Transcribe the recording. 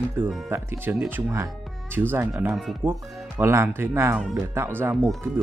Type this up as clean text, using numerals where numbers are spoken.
Tường tại thị trấn Địa Trung Hải, chứ danh ở Nam Phú Quốc, và làm thế nào để tạo ra một cái biểu.